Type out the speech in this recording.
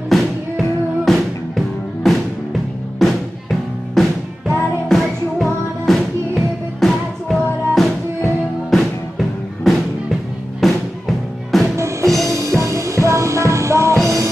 To you. That ain't what you wanna hear, but that's what I do. And the feeling coming from my bones.